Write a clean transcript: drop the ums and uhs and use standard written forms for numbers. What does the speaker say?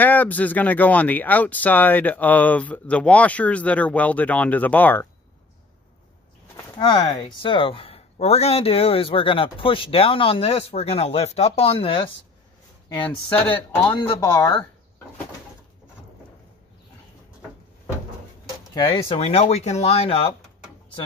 Tabs is going to go on the outside of the washers that are welded onto the bar. Alright, so what we're going to do is we're going to push down on this, we're going to lift up on this, and set it on the bar. Okay, so we know we can line up. So